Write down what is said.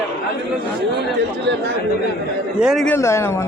ఏనికి తెలుదు ఆయన.